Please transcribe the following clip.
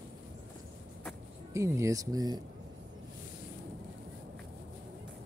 И ние сме.